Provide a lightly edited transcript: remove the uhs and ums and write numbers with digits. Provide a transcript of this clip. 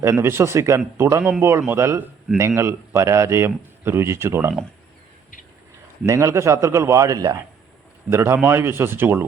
എന്ന് വിശ്വസിക്കാൻ തുടങ്ങുമ്പോൾ മുതൽ നിങ്ങൾ പരാജയം രുചിച്ചു തുടങ്ങും. നിങ്ങൾക്ക് ശത്രുക്കൾ വാഴില്ല. ദൃഢമായി വിശ്വസിച്ചു കൊള്ളൂ.